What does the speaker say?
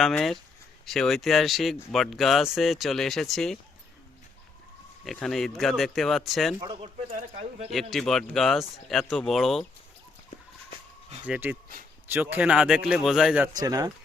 গ্রামের সে ঐতিহাসিক বটগাছে চলে এসেছি। এখানে ঈদগাহ দেখতে পাচ্ছেন, একটি বটগাছ এত বড় যেটি চোখে না দেখলে বোঝাই যাচ্ছে না।